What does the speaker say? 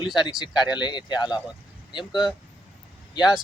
Police अधीक्षक कार्यालय येथे आलो आहोत. नेमकं या.